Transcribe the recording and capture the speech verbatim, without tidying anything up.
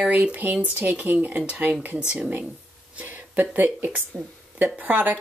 Very painstaking and time consuming. But the, the product